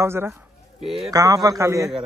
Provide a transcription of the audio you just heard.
आओ जरा, कहाँ पर खाली है?